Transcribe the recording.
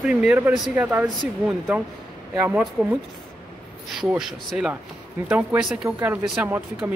Primeira parecia que ela tava de segunda. Então a moto ficou muito xoxa, sei lá. Então com esse aqui eu quero ver se a moto fica melhor.